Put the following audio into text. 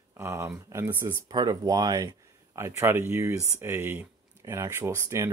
And this is part of why I try to use an actual standard.